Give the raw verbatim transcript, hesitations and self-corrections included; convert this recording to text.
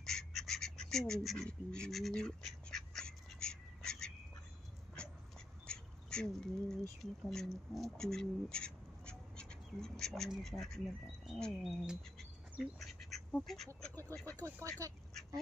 Sorry, baby. Sorry, wish mo kami ni Papi. Hindi kami ni Papi mag-aaway. Okay.